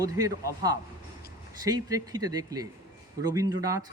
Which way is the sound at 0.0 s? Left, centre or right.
Centre.